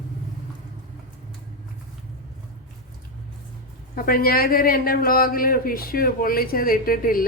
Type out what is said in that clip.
അപ്പോൾ ഞാൻ ഇതുവരെ എന്റെ വ്ളോഗിൽ ഫിഷ് പൊള്ളിച്ചത് ഇട്ടിട്ടില്ല.